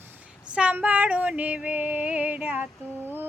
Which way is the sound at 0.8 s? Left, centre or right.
Right.